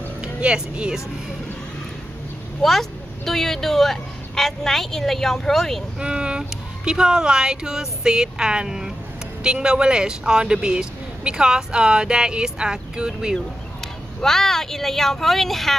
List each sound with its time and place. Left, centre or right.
0.2 s speech: centre
2.6 s speech: centre
5.9 s speech: centre
14.2 s speech: centre